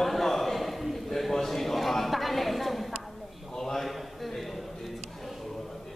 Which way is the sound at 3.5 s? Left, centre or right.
Centre.